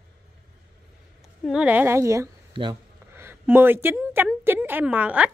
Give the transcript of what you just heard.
Nó để là gì vậy? Đâu? 19.9 ms.